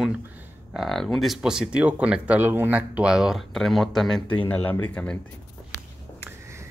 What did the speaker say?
Algún dispositivo, conectarlo a algún actuador remotamente, inalámbricamente.